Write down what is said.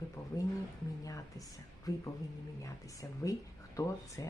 Ви повинні мінятися. Ви повинні мінятися. Ви, хто це.